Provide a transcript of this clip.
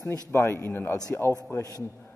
Nicht bei ihnen, als sie aufbrechen.